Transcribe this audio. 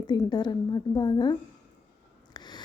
తింటారనమాట బాగా.